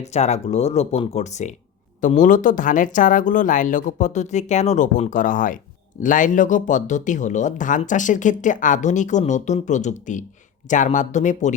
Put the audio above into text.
চারাগুলো রোপণ করছে। তো মূলত ধানের চারাগুলো লাইন লগো পদ্ধতিতে কেন রোপণ করা হয়? লাইন লগো পদ্ধতি হলো ধান চাষের ক্ষেত্রে আধুনিক ও নতুন প্রযুক্তি, যার মাধ্যমে।